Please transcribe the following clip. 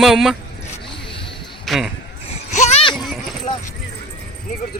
உம்மா உம்மா. ம். நீ.